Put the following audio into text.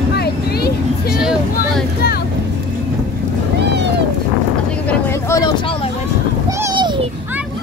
All right, 3, 2, 1, go. I think I'm gonna win. Oh no, Charlotte might win.